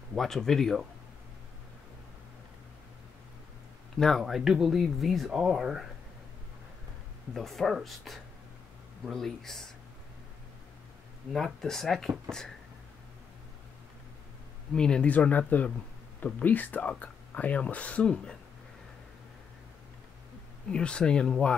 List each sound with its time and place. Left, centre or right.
0.1 s speech: centre
4.0 s speech: centre
7.3 s speech: centre
11.3 s speech: centre
14.7 s speech: centre
20.7 s speech: centre